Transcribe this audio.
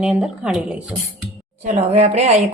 અંદર ખાંડી લઈશું. ચલો, હવે આપણે આ એક